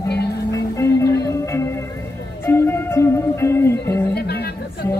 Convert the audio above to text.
静静地等。